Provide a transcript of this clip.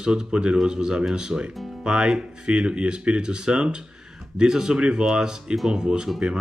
Todo-Poderoso vos abençoe. Pai, Filho e Espírito Santo, desça sobre vós e convosco permaneça.